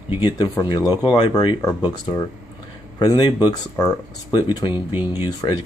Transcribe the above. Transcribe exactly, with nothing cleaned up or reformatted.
You get them from your local library or bookstore. Present-day books are split between being used for education.